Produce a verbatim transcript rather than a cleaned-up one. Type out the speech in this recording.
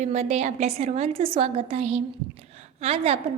मध्ये आपल्या सर्वांचं स्वागत आहे. आज आपण.